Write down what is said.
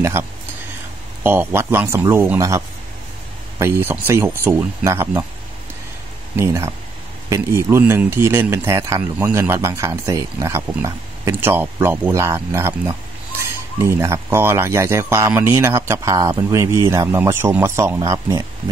นะครับ ออกวัดวังสำโรงนะครับ ปี2460นะครับเนาะ นี่นะครับ เป็นอีกรุ่นหนึ่งที่เล่นเป็นแท้ทันหลวงพ่อเงินวัดบางคลานเสกนะครับ ผมนะเป็นจอบหล่อโบราณนะครับเนาะ นี่นะครับ ก็หลักใหญ่ใจความวันนี้นะครับ จะพาเพื่อนๆพี่นะครับมาชมมาส่องนะครับ เนี่ย